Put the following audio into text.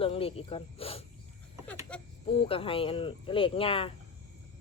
รื่องเลขอีกก่อน ปูก็ให้อันเลขงา